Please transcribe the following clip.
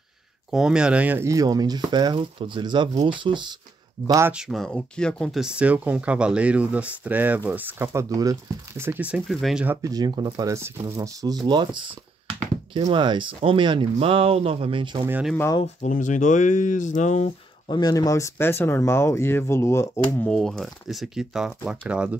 Com Homem-Aranha e Homem de Ferro, todos eles avulsos. Batman, o que aconteceu com o Cavaleiro das Trevas, capa dura. Esse aqui sempre vende rapidinho quando aparece aqui nos nossos lotes. Que mais? Homem-Animal, novamente Homem-Animal, volumes 1 e 2, não. Homem-Animal, Espécie Anormal e Evolua ou Morra. Esse aqui tá lacrado.